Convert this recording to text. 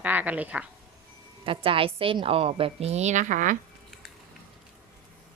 ร้ากันเลยค่ะ กระจายเส้นออกแบบนี้นะคะ